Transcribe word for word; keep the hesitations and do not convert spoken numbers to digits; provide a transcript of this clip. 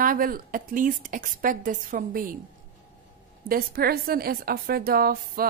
I will at least expect this from me. This person is afraid of uh,